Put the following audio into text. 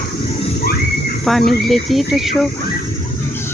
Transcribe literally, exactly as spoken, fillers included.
Пам'ять для діточок.